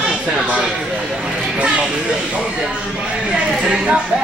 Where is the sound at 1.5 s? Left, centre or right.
Right.